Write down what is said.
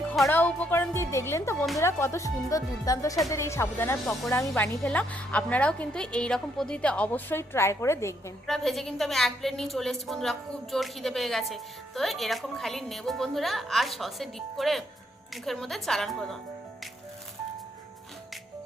ঘরোয়া উপকরণ দিয়ে দেখলেন তো বন্ধুরা কত সুন্দর দুর্দান্ত স্বাদের এই সাবুদানার পকোড়া আমি বানিয়ে ফেললাম। আপনারাও কিন্তু এই রকম পদ্ধতিতে অবশ্যই ট্রাই করে দেখবেন। ভেজে কিন্তু আমি এক প্লেট নিয়ে চলে এসেছি বন্ধুরা, খুব জোর খিদে পেয়ে গেছে। তো এরকম খালি নেবো বন্ধুরা, আর সসে ডিপ করে মুখের মধ্যে চালান করবো।